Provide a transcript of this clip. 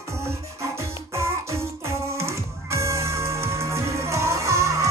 会いたいから。